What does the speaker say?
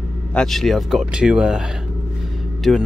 Actually, I've got to do